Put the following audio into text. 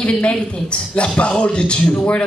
Even meditate la parole de Dieu. The word.